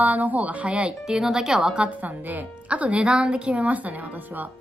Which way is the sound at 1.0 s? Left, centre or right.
Centre.